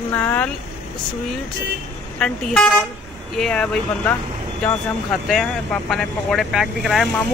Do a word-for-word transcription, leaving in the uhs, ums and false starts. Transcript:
Karnail sweets and tea stall, ये है वही बंदा जहाँ से हम खाते हैं। पापा ने पकौड़े पैक भी कराए। मामू।